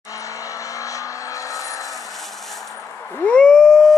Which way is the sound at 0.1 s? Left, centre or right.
Left.